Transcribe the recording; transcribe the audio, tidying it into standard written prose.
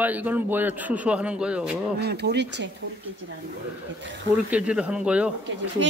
아, 이거는 뭐야? 추수하는 거요. 응, 도리채, 도리깨질하는 거. 도리깨질을 하는 거요? 깨질.